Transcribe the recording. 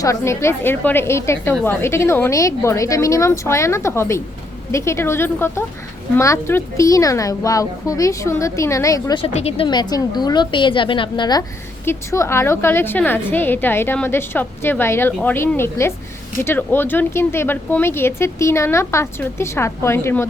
Short necklace. এরপরে এইটা একটা ওয়াও, এটা কিন্তু অনেক বড়, এটা মিনিমাম 6 আনা তো হবেই। দেখি এটার ওজন কত, মাত্র 3 আনায়। ওয়াও, খুবই সুন্দর 3 আনা। এগুলোর সাথে কিন্তু ম্যাচিং দুলও পেয়ে যাবেন আপনারা। কিছু আরও কালেকশন আছে। এটা এটা আমাদের সবচেয়ে ভাইরাল অরিন নেকলেস, যেটার ওজন কিন্তু এবার কমে গিয়েছে, 3 আনা 5 রত্তি 7 পয়েন্টের মধ্যে।